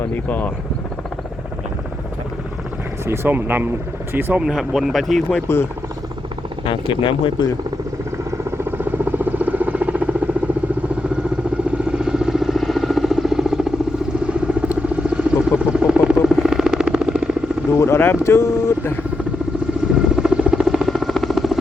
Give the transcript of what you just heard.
ตอนนี้ก็ สีส้มลำสีส้มนะครับบนไปที่ห้วยปือ อ่างเก็บน้ำห้วยปือ ปุ๊บปุ๊บปุ๊บปุ๊บปุ๊บปุ๊บ ดูดเอาแล้วจืด